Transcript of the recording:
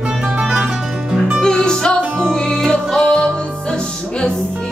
Já fui a rosa esquecida.